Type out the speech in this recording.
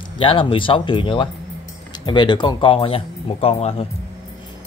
Giá là 16 triệu nha các bác. Em về được có một con thôi nha, một con thôi.